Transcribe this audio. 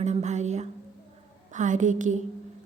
ഭാര്യയ്ക്ക്.